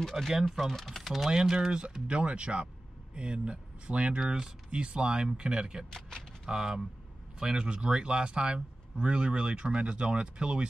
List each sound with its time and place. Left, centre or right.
0.2 s speech: centre
0.5 s speech: centre
1.2 s speech: centre
5.9 s speech: centre
6.4 s speech: centre